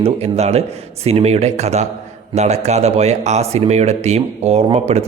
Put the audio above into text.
എന്നതാണ് സിനിമയുടെ കഥ. നടക്കാതെ പോയ ആ സിനിമയുടെ തീം ഓർമ്മപ്പെടുത്തുന്നു.